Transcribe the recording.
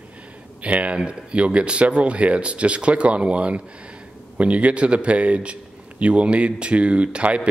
And you'll get several hits. Just click on one. When you get to the page, you will need to type